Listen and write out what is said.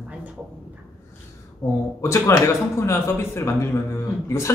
많다고 봅니다. 어쨌거나 내가 상품이나 서비스를 만들면은 이거.